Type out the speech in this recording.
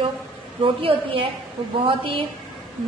रोटी होती है वो बहुत ही।